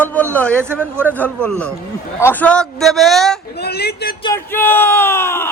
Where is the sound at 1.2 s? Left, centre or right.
Centre.